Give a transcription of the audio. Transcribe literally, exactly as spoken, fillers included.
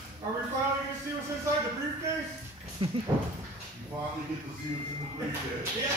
Are we finally gonna see what's inside the briefcase? You finally get to see what's in the briefcase. Yeah.